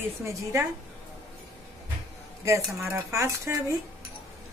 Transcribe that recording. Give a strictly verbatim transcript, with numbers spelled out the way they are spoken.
इसमें जीरा। गैस हमारा फास्ट है अभी।